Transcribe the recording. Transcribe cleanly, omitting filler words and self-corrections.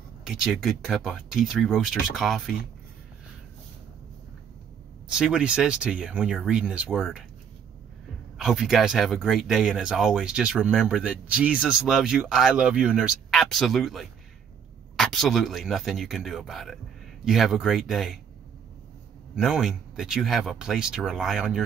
Get you a good cup of T3 Roasters coffee. See what he says to you when you're reading his word. I hope you guys have a great day, and as always, just remember that Jesus loves you, I love you, and there's absolutely, absolutely nothing you can do about it. You have a great day, knowing that you have a place to rely on your